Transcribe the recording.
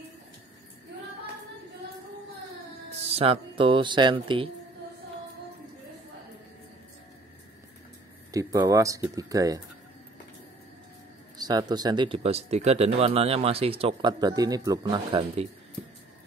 1 cm di bawah segitiga ya. 1 cm di bawah segitiga, dan ini warnanya masih coklat, berarti ini belum pernah ganti.